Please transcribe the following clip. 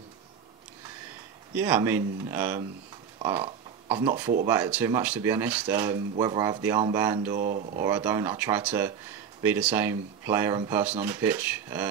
Yeah, I mean, I've not thought about it too much, to be honest. Whether I have the armband or I don't, I try to be the same player and person on the pitch.